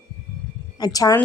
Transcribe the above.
छान.